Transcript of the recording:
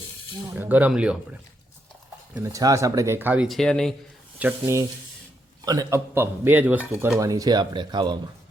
આપણે ગરમ લ્યો આપણે. અને છાશ આપણે કંઈ ખાવી છે નહીં. ચટણી અને અપ્પમ બે જ વસ્તુ કરવાની છે આપણે ખાવામાં.